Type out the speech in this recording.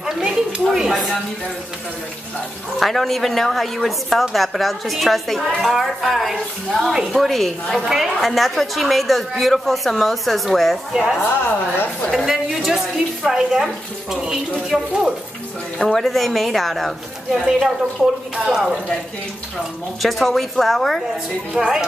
I'm making puris. I don't even know how you would spell that, but I'll just trust that. P-U-R-I. Puri. Puri. Okay. And that's what she made those beautiful samosas with. Yes. And then you just deep fry them to eat with your food. And what are they made out of? They're made out of whole wheat flour. Just whole wheat flour? That's right.